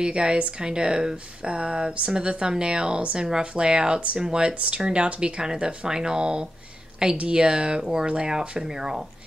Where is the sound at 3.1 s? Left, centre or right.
Centre.